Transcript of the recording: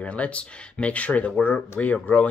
And let's make sure that we are growing.